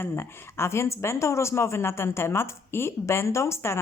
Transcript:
A więc będą rozmowy na ten temat i będą starania.